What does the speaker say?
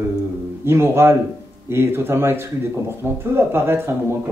immoral et totalement exclu des comportements peut apparaître à un moment comme